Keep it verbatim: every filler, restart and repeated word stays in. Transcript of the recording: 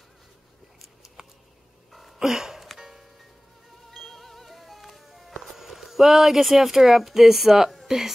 Well, I guess I have to wrap this up.